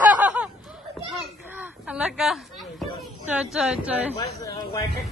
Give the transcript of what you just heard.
Hala ka. Choy, choy, choy.